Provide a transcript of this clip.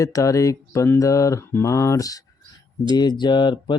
તારીખ 15 માર્ચ 2025.